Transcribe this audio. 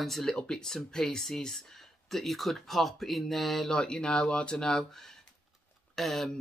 Of little bits and pieces that you could pop in there, like, you know, I don't know,